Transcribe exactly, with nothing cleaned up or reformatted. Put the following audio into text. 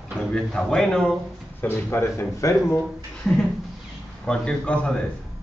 José Luis está bueno, José Luis parece enfermo, cualquier cosa de esa.